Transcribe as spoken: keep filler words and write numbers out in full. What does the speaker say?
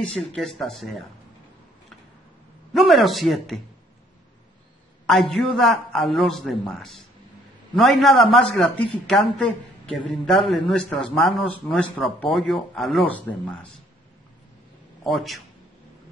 Que ésta sea. Número siete. Ayuda a los demás. No hay nada más gratificante que brindarle nuestras manos, nuestro apoyo a los demás. Ocho.